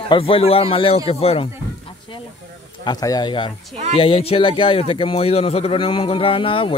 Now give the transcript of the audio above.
¿Cuál fue el lugar más lejos que fueron? A Xela. Hasta allá llegaron. Y allá en Xela, ¿qué hay? Usted que hemos ido nosotros, pero no hemos encontrado nada.